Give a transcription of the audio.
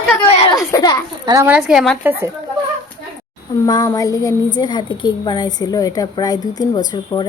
আর আমার আজকে মারতেছে। মা আমার লিগে নিজের হাতে কেক বানাইছিল, এটা প্রায় 2-3 বছর পর।